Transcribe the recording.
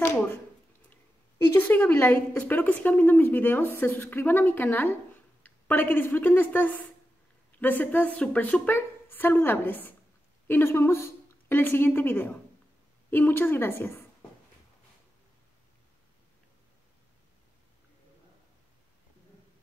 Sabor. Y yo soy Gaby Light, espero que sigan viendo mis videos, se suscriban a mi canal para que disfruten de estas recetas súper, súper saludables. Y nos vemos en el siguiente video. Y muchas gracias.